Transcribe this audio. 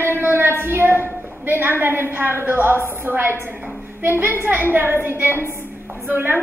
Einen Monat hier, den anderen im Pardo auszuhalten. Den Winter in der Residenz, solange.